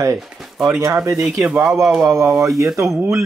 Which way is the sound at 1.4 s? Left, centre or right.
Centre.